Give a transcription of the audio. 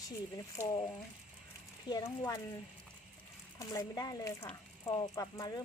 ฉี่เป็นฟอง เพลียทั้งวัน ทำอะไรไม่ได้เลยค่ะ พอกลับมาเริ่ม